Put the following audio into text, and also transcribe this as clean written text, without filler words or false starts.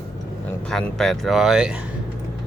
1,800